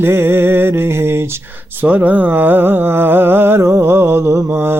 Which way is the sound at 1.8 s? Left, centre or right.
Centre.